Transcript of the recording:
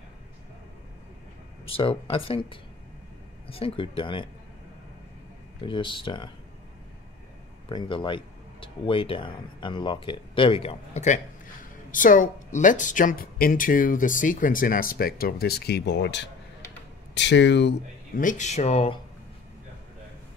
So I think we've done it. We just bring the light way down and lock it. There we go. Okay. So let's jump into the sequencing aspect of this keyboard to make sure.